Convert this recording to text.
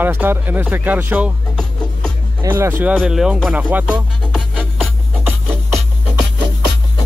Para estar en este car show en la ciudad de León, Guanajuato.